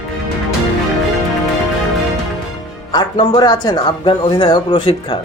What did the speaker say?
8 নম্বরে আছেন আফগান অধিনায়ক রশিদ খান।